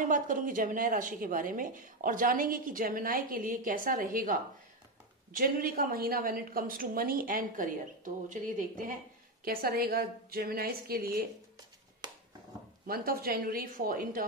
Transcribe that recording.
मैं बात करूंगी जेमिनाई राशि के बारे में और जानेंगे कि जेमिनाई के लिए कैसा रहेगा जनवरी का महीना when it comes to money and career. तो चलिए देखते हैं कैसा रहेगा जेमिनाइज के लिए month of January for in terms।